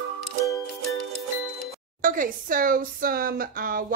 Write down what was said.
Okay, so some